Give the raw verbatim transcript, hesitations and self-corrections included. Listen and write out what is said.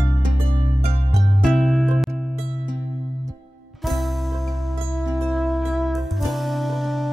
(no speech)